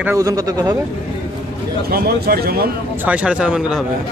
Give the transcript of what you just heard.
এটার ওজন কত করে হবে? 6 মণ, 6.5 মণ। 6 6.5 মণ করে হবে।